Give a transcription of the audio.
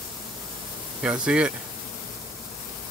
Y'all see it?